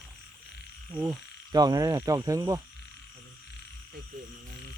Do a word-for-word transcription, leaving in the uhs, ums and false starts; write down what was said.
โอ้จอกนั่นน่ะจอกถึงบ่ ใส่เกิดมาไง.